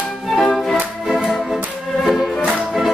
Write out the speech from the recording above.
(no speech)